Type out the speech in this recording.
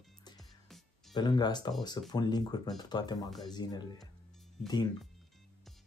Pe lângă asta o să pun linkuri pentru toate magazinele din